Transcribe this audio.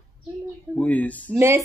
Who is? Messi.